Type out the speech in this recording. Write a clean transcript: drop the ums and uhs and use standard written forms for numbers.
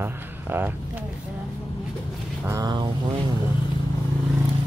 Ah, bueno.